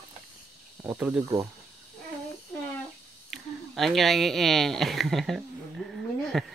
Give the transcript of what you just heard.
Otro jud ko. Ay ay ay.